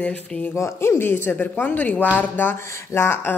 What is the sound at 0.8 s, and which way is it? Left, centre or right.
Speech, left.